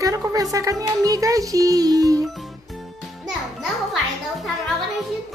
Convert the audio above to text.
Quero conversar com a minha amiga Gi. Não, não vai, não tá na hora de